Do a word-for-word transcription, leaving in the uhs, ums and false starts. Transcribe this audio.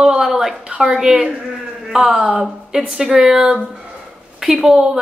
A lot of like Target, uh, Instagram people.